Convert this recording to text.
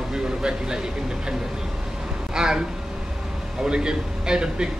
We want to regulate it independently. And I want to give Ed a big